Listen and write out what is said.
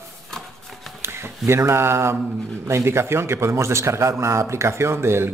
Viene una indicación que podemos descargar una aplicación del